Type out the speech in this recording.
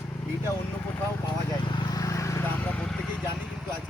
এইটা অন্য কোথাও পাওয়া যায় না, সেটা আমরা প্রত্যেকেই জানি। কিন্তু আজকে।